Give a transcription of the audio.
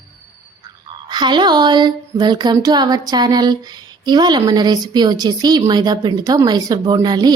Hello all, welcome to our channel. ఇవాళ మన recipe వచ్చేసి మైదా పిండితో మైసూర్ బోండాల్ని.